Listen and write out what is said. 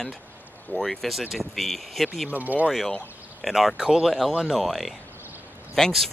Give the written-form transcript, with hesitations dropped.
Where we visited the Hippie Memorial in Arcola, Illinois. Thanks.